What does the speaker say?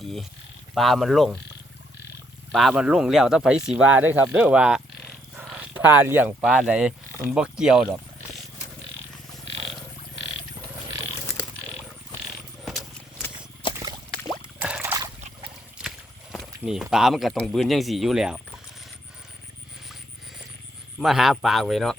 ดี ปลามันลง ปลามันลงแล้ว แต่ไผสิว่าเด้อครับเด้อว่าปลาเลี้ยงปลาใด มันบ่เกี่ยวดอก นี่ปลามันก็ต้องบืนจั่งซี้อยู่แล้ว มาหาปลาไว้เนาะ